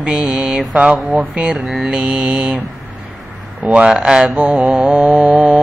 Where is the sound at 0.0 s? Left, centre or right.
Centre.